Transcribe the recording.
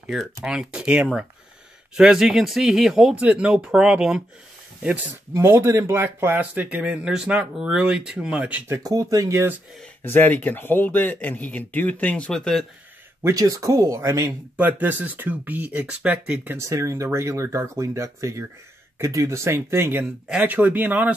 Here on camera. So as you can see, he holds it no problem. It's molded in black plastic. I mean, there's not really too much. The cool thing is that he can hold it and he can do things with it, which is cool. I mean, but this is to be expected considering the regular Darkwing Duck figure could do the same thing. And actually, being honest